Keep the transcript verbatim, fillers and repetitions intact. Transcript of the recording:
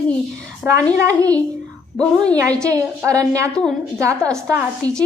राणीलाही भरून यायचे. अरण्यातून जात असता तिची.